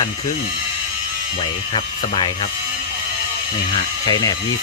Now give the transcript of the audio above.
ตันครึ่ง ไหวครับสบายครับ นี่ฮะ ใช้แหนบ